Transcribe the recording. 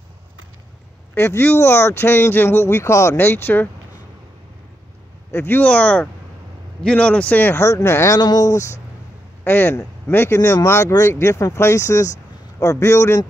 If you are changing what we call nature, if you are, you know what I'm saying, hurting the animals and making them migrate different places or building